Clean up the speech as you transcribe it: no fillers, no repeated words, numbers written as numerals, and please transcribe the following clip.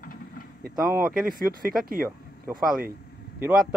Então aquele filtro fica aqui, ó, que eu falei. Tirou a